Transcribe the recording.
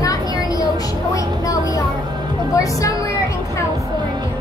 Not near any ocean. Oh wait, no, we are. But we're somewhere in California.